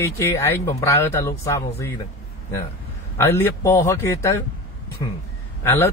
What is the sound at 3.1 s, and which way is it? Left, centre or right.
Speech, centre.